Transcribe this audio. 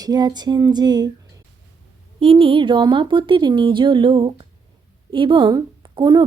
বুঝিয়াছেন যে ইনি রমাপতির নিজ লোক এবং কোনো।